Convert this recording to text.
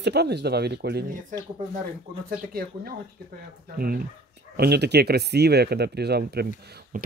Степанович давал или Коля? Ні, це я купив на ринку. Ну, це таке, як у нього, тільки то я купив на ринку. У него такие красивые, когда приезжал, прям вот.